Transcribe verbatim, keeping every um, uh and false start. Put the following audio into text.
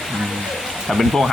อืมแต่เป็นพวก